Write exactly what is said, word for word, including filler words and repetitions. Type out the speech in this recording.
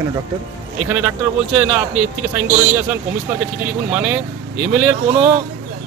Doctor এখানে doctor বলছে না, আপনি এর থেকে সাইন করে নিয়ে আসেন, কমিশনারকে চিঠি লিখুন। মানে এমএলএর কোনো।